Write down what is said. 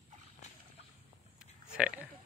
Sĕ.